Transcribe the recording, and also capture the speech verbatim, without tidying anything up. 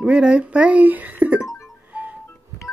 Weirdo. Bye.